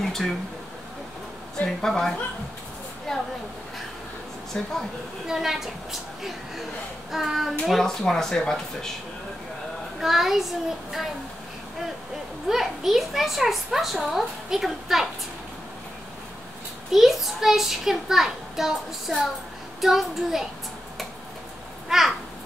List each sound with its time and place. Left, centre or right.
0.0 s a sound: centre
1.8 s a woman's voice: centre
4.5 s speech: left
5.2 s a child's voice: centre
9.9 s a child's voice: centre
12.4 s a child's voice: centre
16.9 s a child's voice: centre
21.8 s a sound: centre